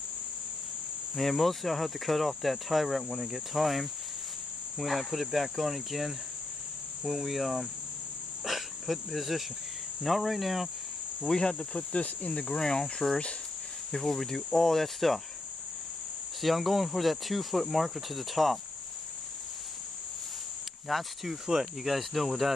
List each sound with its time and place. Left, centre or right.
1.1 s cricket: centre
11.2 s speech: centre
11.9 s cricket: left
12.3 s speech: centre
13.1 s speech: left
13.9 s speech: centre
16.3 s cricket: centre
20.9 s cricket: centre